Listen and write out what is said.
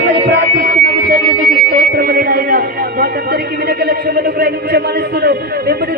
ప్రార్థిస్తున్నాము తండ్రి, మీకు స్తోత్రములు నాయన. మాకందరికీ వినగల చెవులు, గ్రహించే మనస్సును, వెంబడి.